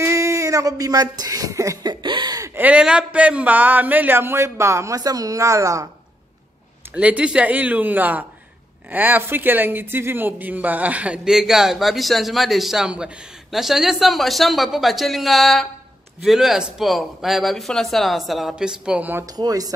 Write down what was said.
Nakobima te. Elena Pemba, Amelia Mweba, mwasa Mungala, Leticia Ilunga, Afrique Elengi TV mobimba. Dega babi changement de chambre. Na change chambre mpo batieli nga vélo ya sport. Babi fo nasalaka salaka mpe sport mwa trop.